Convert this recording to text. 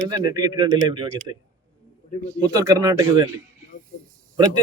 ನೆಟ್ಟಿಗಿಟ್ಕೊಂಡಿಲ್ಲ ಇವ್ರ ಯೋಗ್ಯತೆ. ಉತ್ತರ ಕರ್ನಾಟಕದಲ್ಲಿ ಪ್ರತಿ.